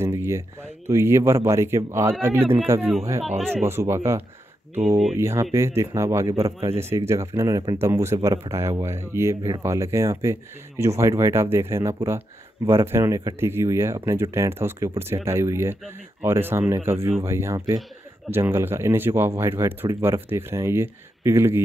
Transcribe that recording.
ज़िंदगी है। तो ये बर्फबारी के बाद अगले दिन का व्यू है और सुबह सुबह का। तो यहाँ पे देखना आप आगे बर्फ़ का, जैसे एक जगह पे ना उन्होंने अपने तंबू से बर्फ़ हटाया हुआ है। ये भेड़ पालक है यहाँ पे, ये जो वाइट वाइट आप देख रहे हैं ना, पूरा बर्फ़ है, उन्होंने इकट्ठी की हुई है, अपने जो टेंट था उसके ऊपर से हटाई हुई है। और ये सामने का व्यू भाई यहाँ पे जंगल का, नीचे को आप वाइट वाइट थोड़ी बर्फ़ देख रहे हैं, ये पिघल गई।